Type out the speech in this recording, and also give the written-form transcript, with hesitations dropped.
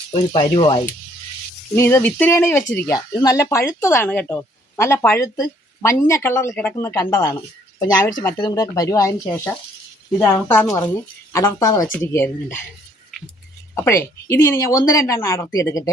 ഒരു പരുവമായി. ഇനി ഇത് വിത്തിനേണി വെച്ചിരിക്കുക. ഇത് നല്ല പഴുത്തതാണ് കേട്ടോ. നല്ല പഴുത്ത് മഞ്ഞ കളറിൽ കിടക്കുന്ന കണ്ടതാണ്. അപ്പോൾ ഞാൻ വിചാരിച്ചു മറ്റതും കൂടെ പരുവായതിന് ശേഷം ഇത് അടർത്താന്ന് പറഞ്ഞ് അടർത്താതെ വെച്ചിരിക്കുകയായിരുന്നു കേട്ടോ. അപ്പോഴേ ഇനി ഞാൻ ഒന്ന് രണ്ടെണ്ണം അടർത്തിയെടുക്കട്ടെ.